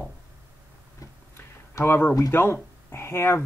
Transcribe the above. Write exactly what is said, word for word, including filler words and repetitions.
However, we don't have